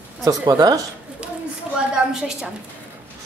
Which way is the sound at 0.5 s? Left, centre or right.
Right.